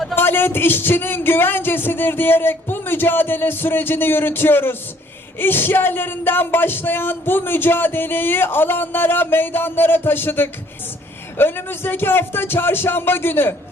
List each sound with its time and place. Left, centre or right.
0.2 s speech: left